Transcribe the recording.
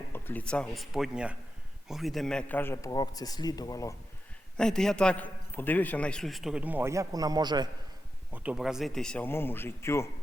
От лица Господня. Ми видимо, як каже пророк, це слідувало. Знаєте, я так подивився на цю історію, думав, а як вона може отобразитися в моєму життю?